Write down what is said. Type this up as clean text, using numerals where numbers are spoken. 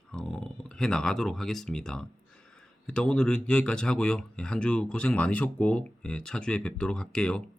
해 나가도록 하겠습니다. 일단 오늘은 여기까지 하고요. 한 주 고생 많으셨고 차주에 뵙도록 할게요.